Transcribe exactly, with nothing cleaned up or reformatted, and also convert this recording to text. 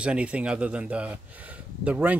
Anything other than the, the wrench.